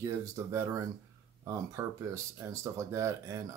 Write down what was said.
Gives the veteran purpose and stuff like that. And